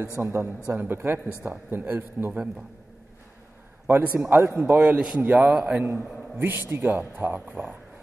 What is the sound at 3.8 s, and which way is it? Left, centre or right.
A man's voice, right.